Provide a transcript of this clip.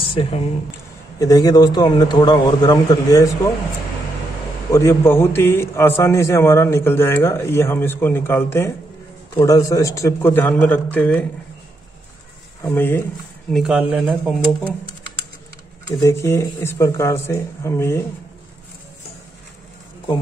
इससे हम ये देखिए दोस्तों, हमने थोड़ा और गर्म कर लिया इसको और ये बहुत ही आसानी से हमारा निकल जाएगा। ये हम इसको निकालते हैं, थोड़ा सा स्ट्रिप को ध्यान में रखते हुए हमें ये निकाल लेना है कॉम्बो को। ये देखिए इस प्रकार से हम ये।